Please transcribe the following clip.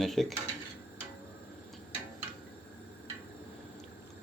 Magnetic.